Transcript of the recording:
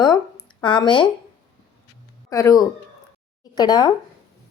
ఆమె ఒకరు. ఇక్కడ.